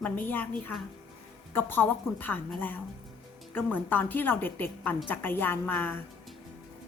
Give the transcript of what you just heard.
มันไม่ยากนี่คะ ก็เพราะว่าคุณผ่านมาแล้ว ก็เหมือนตอนที่เราเด็กๆปั่นจักรยานมา